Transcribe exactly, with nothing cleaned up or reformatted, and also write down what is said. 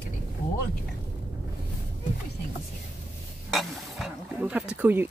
All here. Everything's here. We'll have to call you.